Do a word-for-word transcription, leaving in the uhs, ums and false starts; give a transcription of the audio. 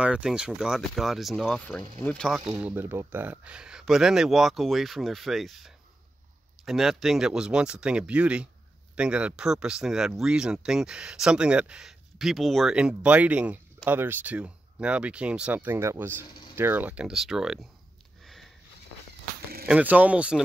Things from God that God isn't offering. And we've talked a little bit about that. But then they walk away from their faith. And that thing that was once a thing of beauty, thing that had purpose, thing that had reason, thing, something that people were inviting others to, now became something that was derelict and destroyed. And it's almost an